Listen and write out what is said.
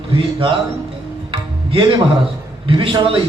गार गेले महाराज. बिभीषणाला.